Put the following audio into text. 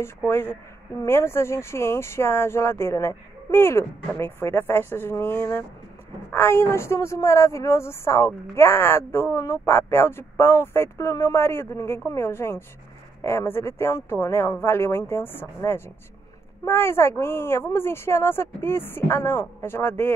De coisa e menos a gente enche a geladeira, né? Milho também foi da festa junina. Aí nós temos um maravilhoso salgado no papel de pão feito pelo meu marido. Ninguém comeu, gente. É, mas ele tentou, né? Valeu a intenção, né, gente? Mais aguinha, vamos encher a nossa piscina. Ah, não, é geladeira.